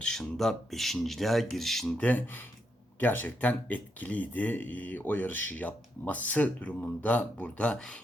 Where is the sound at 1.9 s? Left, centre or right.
Left.